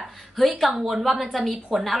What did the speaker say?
เฮ้ยกังวลว่ามันจะมีผลอะ